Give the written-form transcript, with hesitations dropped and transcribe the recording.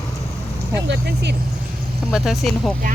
ทั้งเบิดทั้งสิ้น ทั้งหมดทั้งสิ้นหก